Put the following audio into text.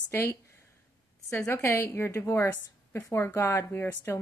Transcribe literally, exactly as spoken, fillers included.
State says, okay, you're divorced. Before God, we are still